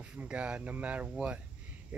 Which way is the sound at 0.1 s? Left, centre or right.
Centre.